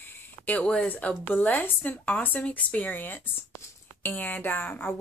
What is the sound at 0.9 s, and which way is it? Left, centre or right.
A woman's voice, left.